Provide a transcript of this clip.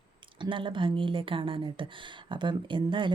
നല്ല ഭംഗിയില്ലേ കാണാനായിട്ട്. അപ്പം എന്തായാലും.